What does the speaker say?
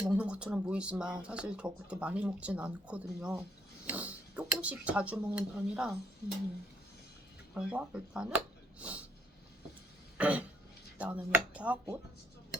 먹는 것처럼 보이지만 사실 저 그렇게 많이 먹진 않거든요. 조금씩 자주 먹는 편이라. 그래서 일단은 이렇게 하고.